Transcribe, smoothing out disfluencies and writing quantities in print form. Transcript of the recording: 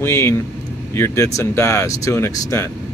Your dits and dahs to an extent.